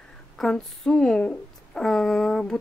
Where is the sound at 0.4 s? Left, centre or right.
Centre.